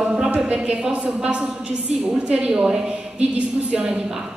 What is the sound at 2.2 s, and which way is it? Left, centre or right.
Speech, right.